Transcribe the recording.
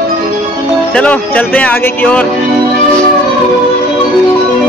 चलो चलते हैं आगे की ओर।